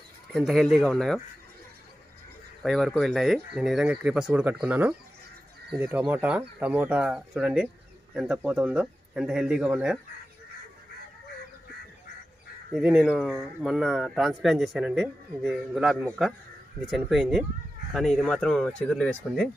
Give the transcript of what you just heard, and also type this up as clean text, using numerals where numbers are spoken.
ఎంత హెల్తీగా ఉన్నాయో, పై వరకు వెళ్ళాయి. నేను ఈ విధంగా క్రీపర్స్ కూడా కట్టుకున్నాను. ఇది టమోటా చూడండి ఎంత పూత ఉందో, ఎంత హెల్తీగా ఉన్నాయో. ఇది నేను మొన్న ట్రాన్స్ప్లాంట్ చేశానండి. ఇది గులాబీ మొక్క, ఇది చనిపోయింది, కానీ ఇది మాత్రం చిగుర్లు వేసుకుంది.